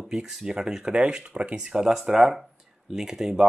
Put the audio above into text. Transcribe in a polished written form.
Pix via cartão de crédito para quem se cadastrar. Link tá embaixo.